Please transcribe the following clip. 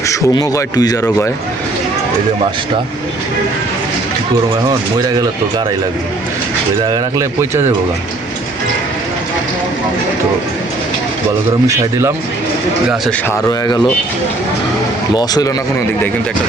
সঙ্গও কয়, টুইজারও কয়। এই যে মাছটা কি করবো এখন, মইরা গেলে তো গাড়াই লাগবে, ওই জায়গায় রাখলে পয়সা দেবো গা। তো ভালো করে মিশাই দিলাম, গাছে সার হয়ে গেল, লস হইলো না কোনো দিক দিয়ে, কিন্তু একটা।